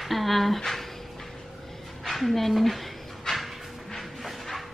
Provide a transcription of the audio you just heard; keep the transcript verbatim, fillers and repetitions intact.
Uh, and then